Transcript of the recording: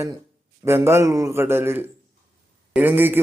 ബംഗാൾ ഉൾക്കടലിൽ ഇലങ്കയ്ക്ക്.